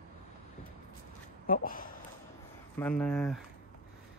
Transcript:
Ja, men.